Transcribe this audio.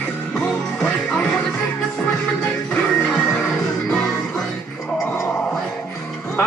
Moonquake, I wanna take a swim and let you know. Moonquake, moonquake.